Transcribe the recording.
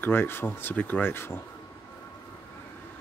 Grateful to be grateful.